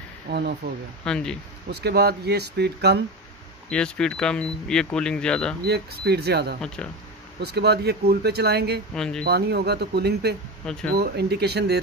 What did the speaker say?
On off हो गया। हाँ जी। उसके बाद ये स्पीड कम, ये स्पीड कम, ये कूलिंग ज़्यादा, ये स्पीड ज़्यादा। अच्छा। उसके बाद ये कूल पे चलाएंगे। हाँ जी। पानी होगा तो कूलिंग पे। अच्छा। वो इंडिकेशन दे।